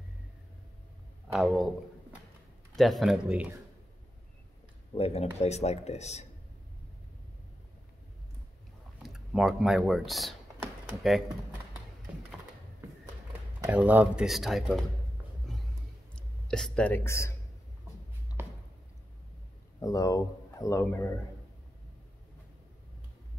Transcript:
I will definitely live in a place like this. Mark my words, okay? I love this type of aesthetics. Hello, hello mirror.